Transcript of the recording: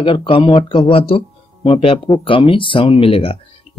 अगर कम वाट का हुआ तो वहाँ पे आपको कम ही साउंड मिलेगा।